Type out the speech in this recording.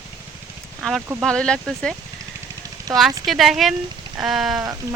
আমার খুব ভালোই লাগতেছে। তো আজকে দেখেন।